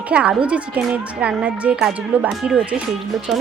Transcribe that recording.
আরও যে চিকেনের রান্নার যে কাজগুলো বাকি রয়েছে সেইগুলো চলো।